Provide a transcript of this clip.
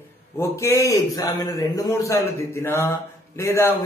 ఒకే examiner 2-3 సార్లు దిద్దినా లేదా.